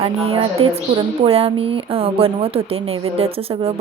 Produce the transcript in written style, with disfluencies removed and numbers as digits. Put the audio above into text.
आणि तेच पुरणपोळ्या मी बनवत होते, नैवेद्याचं सगळं.